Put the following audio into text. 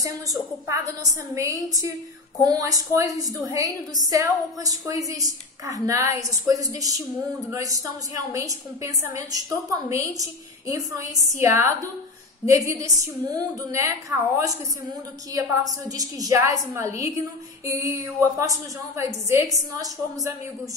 Temos ocupado a nossa mente com as coisas do reino do céu ou com as coisas carnais, as coisas deste mundo? Nós estamos realmente com pensamentos totalmente influenciados devido a este mundo, né, caótico, esse mundo que a palavra do Senhor diz que jaz o maligno, e o apóstolo João vai dizer que se nós formos amigos